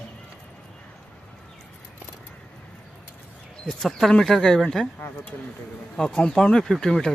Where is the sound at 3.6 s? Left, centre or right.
Centre.